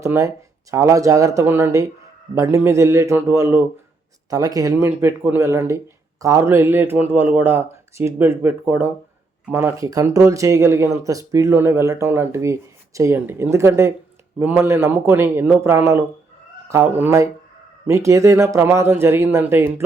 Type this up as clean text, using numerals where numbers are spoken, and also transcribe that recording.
ఉన్నాయి. చాలా జాగ్రత్తగా ఉండండి. బండి మీద వెళ్ళేటువంటి వాళ్ళు తలకి హెల్మెట్ పెట్టుకొని వెళ్ళండి. కారులో వెళ్ళేటువంటి వాళ్ళు కూడా సీట్ బెల్ట్ పెట్టుకోవడం, మనకి కంట్రోల్ చేయగలిగినంత స్పీడ్లోనే వెళ్ళటం లాంటివి చేయండి. ఎందుకంటే మిమ్మల్ని నమ్ముకొని ఎన్నో ప్రాణాలు ఉన్నాయి. మీకు ఏదైనా ప్రమాదం జరిగిందంటే ఇంట్లో.